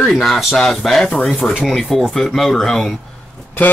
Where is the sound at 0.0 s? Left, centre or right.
Centre.